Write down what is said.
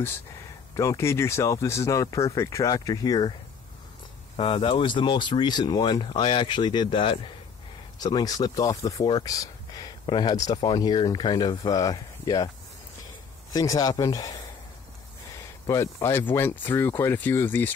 Don't kid yourself, this is not a perfect tractor here. That was the most recent one. I actually did that. Something slipped off the forks when I had stuff on here and kind of, yeah, things happened. But I've went through quite a few of these.